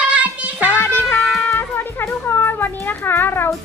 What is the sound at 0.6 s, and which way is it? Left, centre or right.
Music, left.